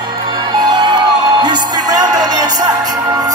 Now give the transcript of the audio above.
You spin round on the attack.